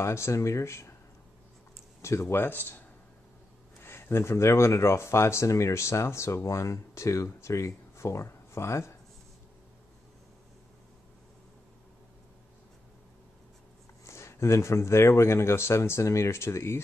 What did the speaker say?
5 centimeters to the west. And then from there, we're going to draw 5 centimeters south. So 1, 2, 3, 4, 5. And then from there, we're going to go 7 centimeters to the east.